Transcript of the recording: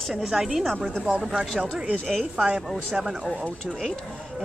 And his ID number at the Baldwin Park Shelter is A5070028.